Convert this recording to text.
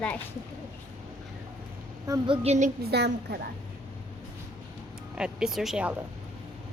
Bugünlük bizden bu kadar. Evet, bir sürü şey aldı.